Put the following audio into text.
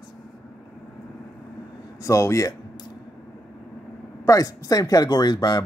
So yeah. Probably same category as Brian.